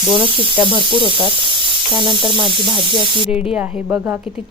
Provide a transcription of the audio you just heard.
दोनच शिट्ट्या भरपूर होतात. त्यानंतर माझी भाजी अशी रेडी आहे. बघा किती.